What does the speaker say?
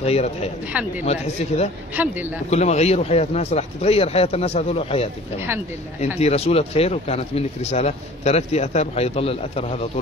تغيرت حياتك. الحمد لله. ما تحسي كذا؟ الحمد لله. وكلما غيروا حياة ناس راح تتغير حياة الناس هذول وحياتك كمان. الحمد لله. انت رسولة خير وكانت منك رسالة، تركتي أثر وحيظل الأثر هذا طول.